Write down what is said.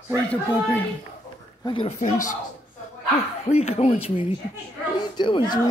Where's the puppy? I get a face. Where you going, sweetie? What are you doing, sweetie?